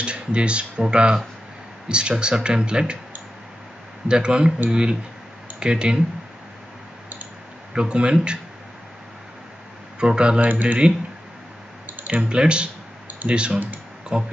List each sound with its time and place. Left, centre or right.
0.0 s speech: right
4.1 s speech: centre
7.7 s speech: centre
9.9 s speech: centre
11.8 s a sound: right
12.3 s speech: centre